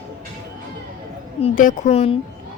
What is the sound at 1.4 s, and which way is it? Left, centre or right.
Speech, left.